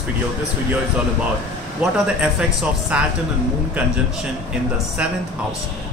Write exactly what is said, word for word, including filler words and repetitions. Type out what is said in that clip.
Video. This video is all about what are the effects of Saturn and Moon conjunction in the seventh house.